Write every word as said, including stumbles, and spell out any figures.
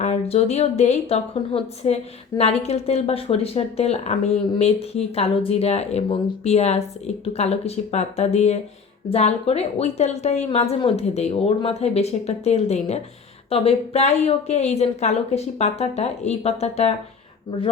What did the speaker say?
আর যদিও দেই তখন হচ্ছে নারিকেল তেল বা সরিষার তেল আমি মেথি, কালো জিরা এবং পেঁয়াজ, একটু কালো কেশি পাতা দিয়ে জাল করে ওই তেলটাই মাঝে মধ্যে দেই। ওর মাথায় বেশি একটা তেল দেই না। তবে প্রায় ওকে এই যে কালো কেশি পাতাটা, এই পাতাটা।